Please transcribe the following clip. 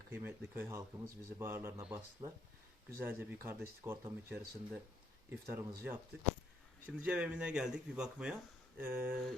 Kıymetli köy halkımız bizi bağırlarına bastılar. Güzelce bir kardeşlik ortamı içerisinde iftarımızı yaptık. Şimdi cemevine geldik bir bakmaya.